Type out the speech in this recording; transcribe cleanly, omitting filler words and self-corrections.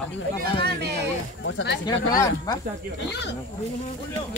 Bolsa de 50 libras.